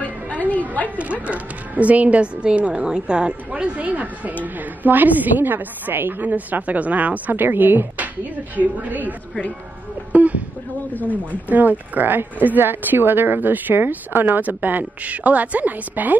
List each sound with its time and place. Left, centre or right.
0.0 s music: left
0.8 s a woman's voice: right
10.1 s speech: right
10.9 s speech: left
11.4 s a woman's voice: right